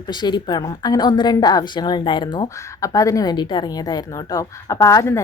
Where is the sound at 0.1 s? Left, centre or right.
Left.